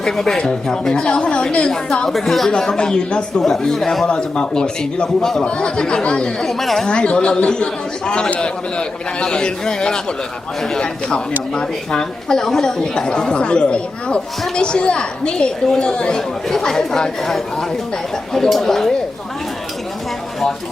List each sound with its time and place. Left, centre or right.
0.0 s a woman's voice: centre
2.0 s speech: centre
2.5 s a woman's voice: left
3.4 s speech: centre
4.1 s a woman's voice: left
6.4 s speech: centre
6.8 s a woman's voice: left
11.5 s a woman's voice: centre
16.5 s speech: centre
18.3 s speech: centre